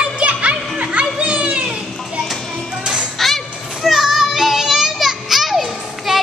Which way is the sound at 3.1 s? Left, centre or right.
Centre.